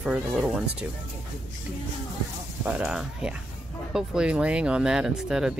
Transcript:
For the little ones too. But yeah, hopefully laying on that instead of